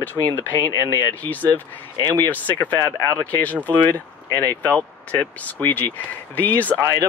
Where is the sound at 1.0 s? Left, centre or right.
Left.